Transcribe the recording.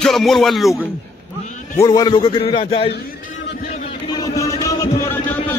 Cɔl Amuɔl Wal Lok. Muɔl Wal Lok kënë raan tai.